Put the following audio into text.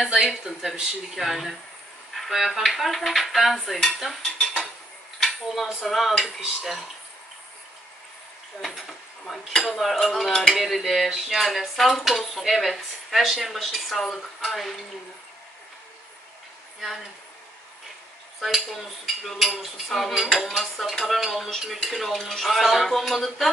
Zayıftın tabii şimdiki haline. Bayağı fark var da ben zayıftım. Ondan sonra aldık işte. Öyle. Aman kilolar alınır, verilir. Yani sağlık olsun. Evet. Her şeyin başı sağlık. Aynen öyle. Yani zayıf olmuşsun, kilolu olmuşsun, sağlığın olmazsa paran olmuş, mülkün olmuş. Aynen. Sağlık olmadıktan.